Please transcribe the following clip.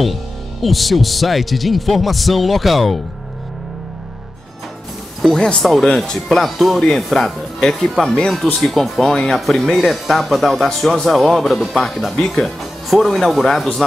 O seu site de informação local. O restaurante, platô e entrada, equipamentos que compõem a primeira etapa da audaciosa obra do Parque da Bica, foram inaugurados na